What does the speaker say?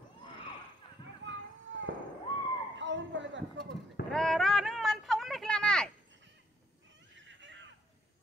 र' र' नों मानो थाव होननायखौ लानाय?